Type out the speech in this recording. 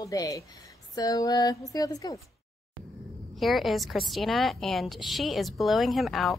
Day. So we'll see how this goes. Here is Christina, and she is blowing him out.